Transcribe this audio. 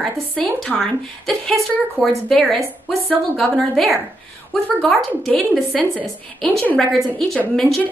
At the same time that history records Verus was civil governor there. With regard to dating the census, ancient records in Egypt mention